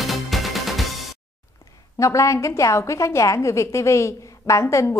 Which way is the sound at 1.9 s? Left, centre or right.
Left.